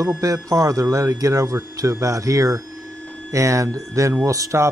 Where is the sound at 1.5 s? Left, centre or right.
Right.